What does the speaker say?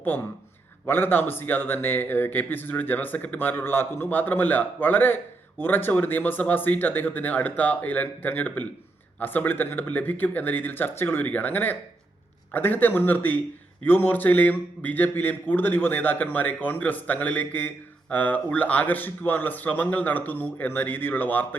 ഒപ്പം വളരെ താമസിക്കാതെ തന്നെ KPCCയുടെ ജനറൽ സെക്രട്ടറിമാരിലൊരാളാക്കുന്നു. മാത്രമല്ല, വളരെ ഉറച്ച ഒരു നിയമസഭാ സീറ്റ് അദ്ദേഹത്തിന് അടുത്ത തെരഞ്ഞെടുപ്പിൽ, അസംബ്ലി തെരഞ്ഞെടുപ്പിൽ ലഭിക്കും എന്ന രീതിയിൽ ചർച്ചകൾ ഉയരുകയാണ്. അങ്ങനെ അദ്ദേഹത്തെ മുൻനിർത്തി യുവമോർച്ചയിലെയും BJPയിലെയും കൂടുതൽ യുവ നേതാക്കന്മാരെ കോൺഗ്രസ് തങ്ങളിലേക്ക് ആകർഷിക്കുവാനുള്ള ശ്രമങ്ങൾ നടത്തുന്നു എന്ന രീതിയിലുള്ള വാർത്തകൾ.